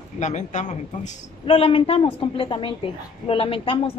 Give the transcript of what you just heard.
Lamentamos entonces. Lo lamentamos completamente, lo lamentamos.